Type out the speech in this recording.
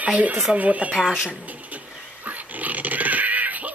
I hate this level with a passion.